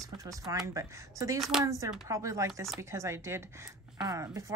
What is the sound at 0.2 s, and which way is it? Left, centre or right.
Speech, centre.